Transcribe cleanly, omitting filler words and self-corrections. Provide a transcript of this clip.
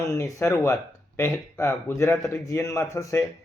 રાઉન્ડની શરૂઆત પહેલાં ગુજરાત રિજિયનમાં થશે.